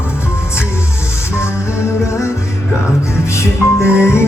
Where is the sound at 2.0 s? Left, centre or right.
Left.